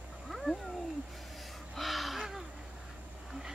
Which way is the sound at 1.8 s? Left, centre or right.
Centre.